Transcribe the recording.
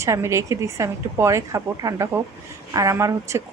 আমি রেখে দিচ্ছি, আমি একটু পরে খাবো, ঠান্ডা হোক। আর আমার হচ্ছে।